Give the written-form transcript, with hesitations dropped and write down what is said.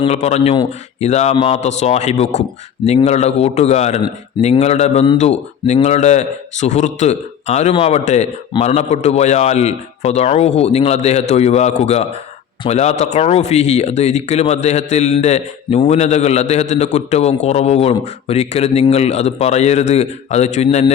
പറഞ്ഞു, ഇദാ മാത സ്വാഹിബുക്കും, നിങ്ങളുടെ കൂട്ടുകാരൻ, നിങ്ങളുടെ ബന്ധു, നിങ്ങളുടെ സുഹൃത്ത് ആരുമാവട്ടെ മരണപ്പെട്ടു പോയാൽ ഫദഊഹു, നിങ്ങൾ അദ്ദേഹത്തെ ഒഴിവാക്കുക. വലാ തഖഉ ഫീഹി, അത് ഒരിക്കലും അദ്ദേഹത്തിന്റെ ന്യൂനതകൾ, അദ്ദേഹത്തിന്റെ കുറ്റവും കുറവുകളും ഒരിക്കലും നിങ്ങൾ അത് പറയരുത്, അത്.